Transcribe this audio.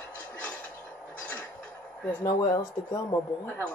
There's nowhere else to go, my boy.